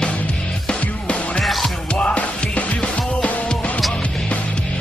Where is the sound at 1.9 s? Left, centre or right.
Left.